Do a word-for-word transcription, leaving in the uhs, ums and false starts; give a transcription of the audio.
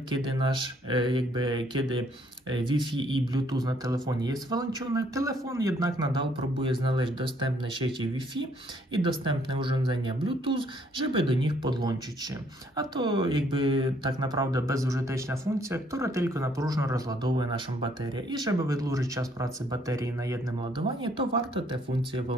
Kiedy nasz, jakby, kiedy Wi-Fi i Bluetooth na telefonie jest wyłączony, telefon jednak nadal próbuje znaleźć dostępne sieci Wi-Fi i dostępne urządzenia Bluetooth, żeby do nich podłączyć się. A to jakby tak naprawdę bezużyteczna funkcja, która tylko na próżno rozładowuje naszą baterię. I żeby wydłużyć czas pracy baterii na jednym ładowaniu, to warto tę funkcję wyłączyć.